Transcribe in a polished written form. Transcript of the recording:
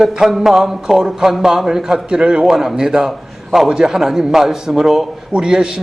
깨끗한 마음, 거룩한 마음을 갖기를 원합니다. 아버지 하나님 말씀으로 우리의